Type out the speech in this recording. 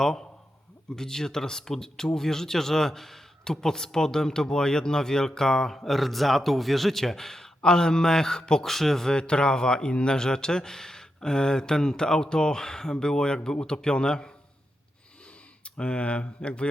Widzicie teraz spód. Czy uwierzycie, że tu pod spodem to była jedna wielka rdza, to uwierzycie. Ale mech, pokrzywy, trawa, inne rzeczy. To auto było jakby utopione. Jakby.